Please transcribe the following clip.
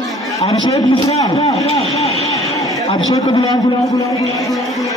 अभिषेक मिश्रा, अभिषेक को बुलाओ।